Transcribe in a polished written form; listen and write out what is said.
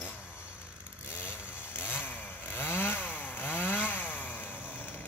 (no speech)